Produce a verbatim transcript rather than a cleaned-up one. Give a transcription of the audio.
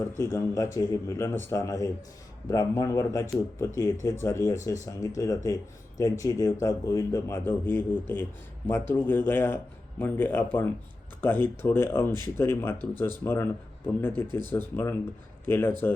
धरती गंगाचे हे मिलनस्थान आहे. ब्राह्मण वर्गाची उत्पत्ती येथेच झाली असे सांगितले जाते. त्यांची देवता गोविंद माधव ही होते. मातृगया म्हणजे आपण काही थोडे अंशी तरी मातृचं स्मरण, पुण्यतिथीचं स्मरण केल्याचं.